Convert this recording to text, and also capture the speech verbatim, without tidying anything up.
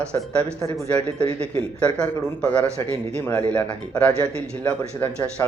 सत्तावीस तारीख उजाडली तरी देखील सरकारकडून पगारासाठी निधी मिळालेला नाही. राज्यातील जिल्हा परिषदांच्या शाळा.